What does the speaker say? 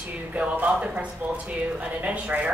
To go above the principal to an administrator.